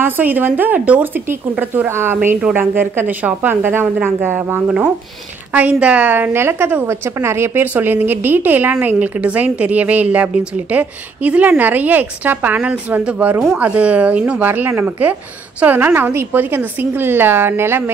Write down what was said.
So இது வந்து door city Kundrathur main road அங்கே இருக்க அந்த ஷாப்பு, அங்கே தான் வந்து நாங்கள் வாங்கினோம். இந்த நிலக்கதவு வச்சப்போ நிறைய பேர் சொல்லியிருந்தீங்க டீட்டெயிலாக எங்களுக்கு டிசைன் தெரியவே இல்லை அப்படின்னு சொல்லிட்டு. இதில் நிறைய எக்ஸ்ட்ரா பேனல்ஸ் வந்து வரும், அது இன்னும் வரல நமக்கு. ஸோ அதனால் நான் வந்து இப்போதைக்கு அந்த சிங்கிள் நில.